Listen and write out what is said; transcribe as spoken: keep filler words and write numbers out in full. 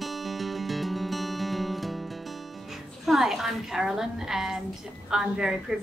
Hi, I'm Carolyn and I'm very privileged.